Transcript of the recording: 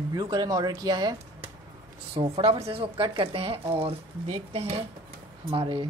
Blue colour में order किया है। सो फटाफट से इसको कट करते हैं और देखते हैं हमारे।